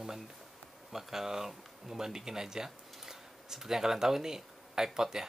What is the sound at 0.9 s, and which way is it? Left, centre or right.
Speech, centre.